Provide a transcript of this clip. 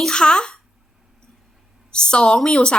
คะ 2 มีอยู่